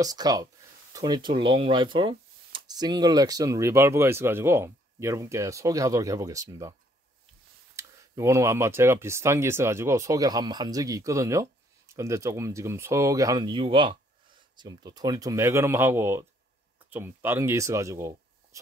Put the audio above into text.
스카우트 22 Long Rifle Single Action Revolver가 있어가지고 여러분께 소개하도록 해보겠습니다. 이거는 아마 제가 비슷한 게 있어가지고 소개를 한 적이 있거든요. 근데 조금 지금 소개하는 이유가 지금 또 22 매그넘하고 좀 다른 게 있어가지고.